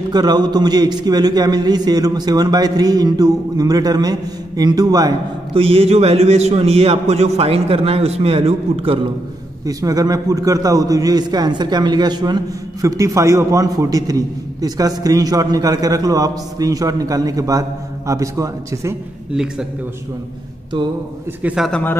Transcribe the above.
कर रहा हूँ तो मुझे x की वैल्यू क्या मिल रही है 7/3 इंटू न्यूमरेटर में इंटू y। तो ये जो वैल्यू है स्टूडेंट ये आपको जो फाइंड करना है उसमें वैल्यू पुट कर लो। तो इसमें अगर मैं पुट करता हूँ तो मुझे इसका आंसर क्या मिल गया स्टूडेंट 55/43। तो इसका स्क्रीनशॉट निकाल के रख लो आप, स्क्रीनशॉट निकालने के बाद आप इसको अच्छे से लिख सकते हो स्टूडेंट। तो इसके साथ हमारा।